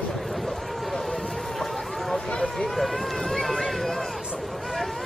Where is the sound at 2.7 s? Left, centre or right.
Centre.